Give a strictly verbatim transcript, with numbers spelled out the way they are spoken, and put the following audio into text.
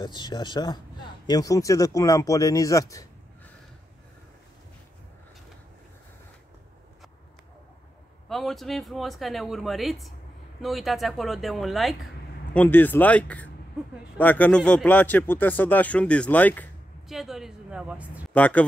Și așa, e în funcție de cum le-am polenizat. Vă mulțumim frumos că ne urmăriți. Nu uitați acolo de un like. Un dislike. Dacă nu vă place, puteți să dați și un dislike. Ce doriți dumneavoastră. Dacă